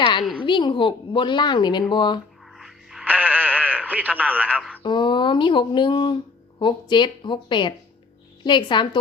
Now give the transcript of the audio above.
อันวิ่ง 6 บนล่างนี่แม่นบ่ เออ มีเท่านั้นแหละครับ อ๋อ มี 61 67 68 เลขสามตัว